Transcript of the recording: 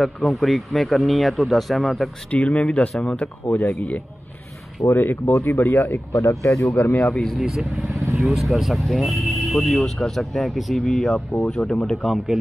तक कंक्रीट में करनी है तो 10 mm तक, स्टील में भी 10 mm तक हो जाएगी ये। और एक बहुत ही बढ़िया एक प्रोडक्ट है जो घर में आप इजीली से यूज़ कर सकते हैं, खुद यूज़ कर सकते हैं किसी भी आपको छोटे मोटे काम के लिए।